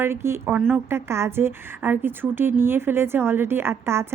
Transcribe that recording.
আর কি অন্য একটা কাজে আর কি ছুটি নিয়ে ফেলেছে অলরেডি। আর তাছাড়া।